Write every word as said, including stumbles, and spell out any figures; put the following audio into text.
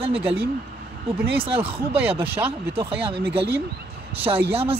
מגלים, ובני ישראל הלכו ביבשה בתוך הים, הם מגלים שהים הזה